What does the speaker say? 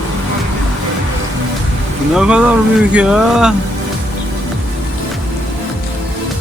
Ne kadar büyük ya.